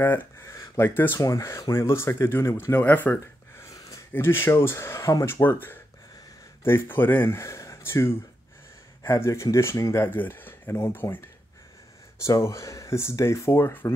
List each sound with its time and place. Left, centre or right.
0.0 s speech: left
0.4 s speech: left
1.2 s speech: left
2.8 s speech: left
3.5 s a sound: left
4.1 s speech: left
5.2 s speech: left
7.3 s speech: left
10.1 s speech: left
12.2 s speech: left